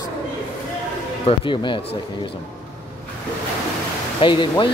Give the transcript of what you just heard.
For a few minutes, they can use them. Hey, did one